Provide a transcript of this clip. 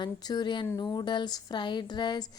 Manchurian, noodles, fried rice.